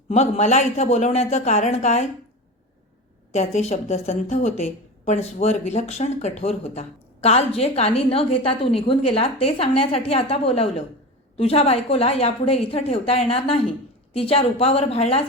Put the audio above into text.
मग मला इथं बोलवण्याचं कारण काय? त्याचे शब्द संथ होते, पण स्वर विलक्षण कठोर होता. काल जे कानी न घेता तू निघून गेला ते सांगण्यासाठी आता बोलावलं. तुझ्या बायकोला यापुढे इथं ठेवता येणार नाही. तिच्या रूपावर भाळलास.